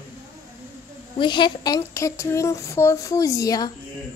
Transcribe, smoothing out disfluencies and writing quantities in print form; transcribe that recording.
We have ant catering for Fouzia.